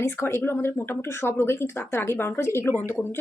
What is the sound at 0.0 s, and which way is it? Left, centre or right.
Speech, left.